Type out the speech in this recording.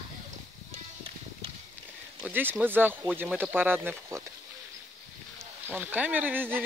Вот здесь мы заходим, это парадный вход. Вон камеры везде.